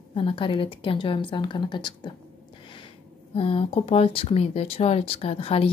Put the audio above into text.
Mana qaranglar, tikkan joyimizni qanaqa chiqdi. Qo'pol chiqmaydi, chiroyli chiqadi. Hali.